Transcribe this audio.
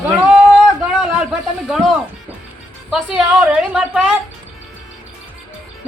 ગણો ગણો લાલભાઈ, તમે ગણો પછી આવો. રેડી માર પાસે.